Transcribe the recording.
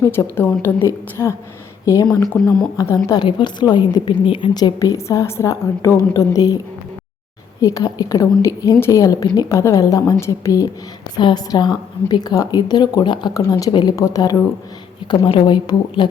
చెప్తూ ఉంటుంది. ఛా, ఏమనుకున్నామో అదంతా రివర్స్లో అయింది పిన్ని అని చెప్పి సహస్ర అంటూ ఉంటుంది. ఇక ఇక్కడ ఉండి ఏం చేయాలి పిన్ని, పద వెళ్దాం అని చెప్పి సహస్ర, అంబిక ఇద్దరు కూడా అక్కడ నుంచి వెళ్ళిపోతారు. ఇక మరోవైపు.